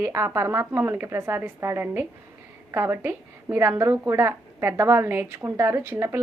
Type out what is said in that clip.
ఆ పరమాత్మ మనకి ప్రసాదిస్తాడండి. కాబట్టి మీరందరూ కూడా పెద్దవాళ్ళు నేర్చుకుంటారు, చిన్నపిల్లలు.